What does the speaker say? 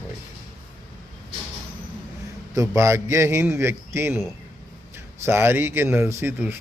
હોય. તો ભાગ્યહીન વ્યક્તિનું સારી કે નરસી.